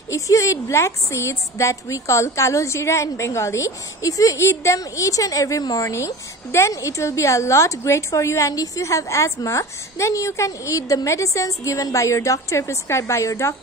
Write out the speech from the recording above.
If you eat black seeds that we call Kalojira in Bengali, if you eat them each and every morning, then it will be a lot great for you. And if you have asthma, then you can eat the medicines given by your doctor, prescribed by your doctor.